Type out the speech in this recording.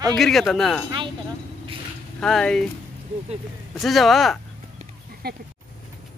अब गिर गया था ना? हाय करो। हाय। अच्छा जावा।